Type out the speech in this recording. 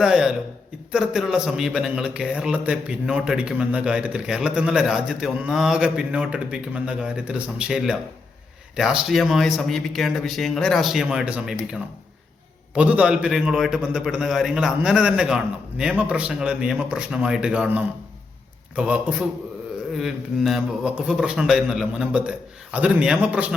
ഏതായാലും ഇത്തരത്തിലുള്ള സമീപനങ്ങൾ കേരളത്തെ പിന്നോട്ടടിക്കുമെന്ന കാര്യത്തിൽ, കേരളത്തെ എന്നല്ല രാജ്യത്തെ ഒന്നാകെ പിന്നോട്ടടിപ്പിക്കുമെന്ന കാര്യത്തിൽ സംശയമില്ല. രാഷ്ട്രീയമായി സമീപിക്കേണ്ട വിഷയങ്ങളെ രാഷ്ട്രീയമായിട്ട് സമീപിക്കണം. പൊതു താല്പര്യങ്ങളുമായിട്ട് ബന്ധപ്പെടുന്ന കാര്യങ്ങൾ അങ്ങനെ തന്നെ കാണണം. നിയമപ്രശ്നങ്ങളെ നിയമപ്രശ്നമായിട്ട് കാണണം. ഇപ്പൊ വഖഫ് പ്രശ്നം ഉണ്ടായിരുന്നല്ലോ മുനമ്പത്തെ, അതൊരു നിയമപ്രശ്നം.